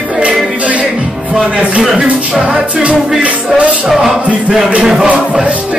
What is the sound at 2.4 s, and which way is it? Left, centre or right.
Music, right.